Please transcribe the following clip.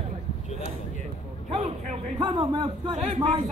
Come on, Kelvin. Come on, Mel. Got this, mate.